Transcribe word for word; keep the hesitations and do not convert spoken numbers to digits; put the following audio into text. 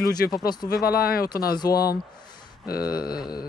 Ludzie po prostu wywalają to na złom. Yy,